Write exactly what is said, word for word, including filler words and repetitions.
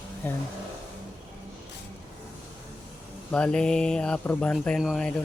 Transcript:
Ayan. Bale, aprobahan pa yun mga idol.